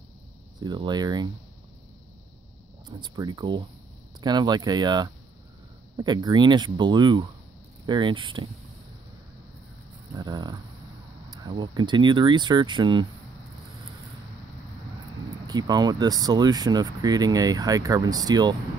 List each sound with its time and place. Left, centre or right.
0.6 s speech: centre
2.9 s speech: centre
10.1 s speech: centre
15.4 s speech: centre